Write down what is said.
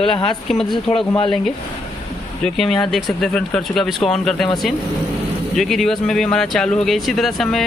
हाथ की मदद से थोड़ा घुमा लेंगे, जो कि हम यहाँ देख सकते हैं फ्रेंड्स कर चुके हैं। अब इसको ऑन करते हैं मशीन, जो कि रिवर्स में भी हमारा चालू हो गया। इसी तरह से हमें।